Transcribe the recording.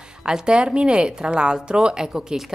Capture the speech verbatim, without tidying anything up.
Al termine, tra l'altro, ecco che il